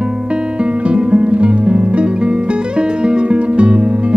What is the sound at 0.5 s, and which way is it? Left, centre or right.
Guitar, right.